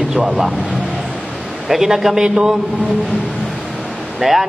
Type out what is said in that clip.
su Allah. Kagina ka maitu, na ya